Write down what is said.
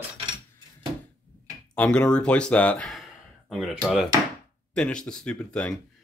I'm going to replace that. I'm going to try to finish the stupid thing.